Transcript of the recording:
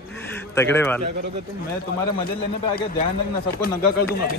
तगड़े वाले। क्या करोगे तुम? मैं तुम्हारे मजे लेने पे आ गया, ध्यान रखना, सबको नंगा कर दूंगा।